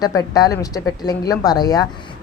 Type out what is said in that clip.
ഇഷ്ടപ്പെട്ടാലും ഇഷ്ടപ്പെട്ടില്ലെങ്കിലും പറയുക.